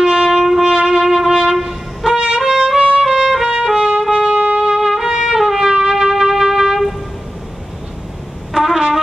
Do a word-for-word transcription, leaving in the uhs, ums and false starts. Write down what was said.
(no speech)